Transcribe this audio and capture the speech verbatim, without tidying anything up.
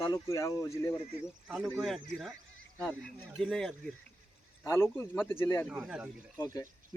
ತಾಲೂಕು ಯಾವ ಜಿಲ್ಲೆ ಬರುತ್ತೆ ಇದು? ತಾಲೂಕು ಯಾದಗಿರ. ಹಾಂ. ಜಿಲ್ಲೆ ಯಾದಗಿರಿ. ತಾಲೂಕು ಮತ್ತು ಜಿಲ್ಲೆ ಯಾದಗಿರಿ. ಓಕೆ.